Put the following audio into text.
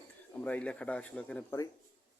আমরা এই লেখাটা আসলে এখানে পারি।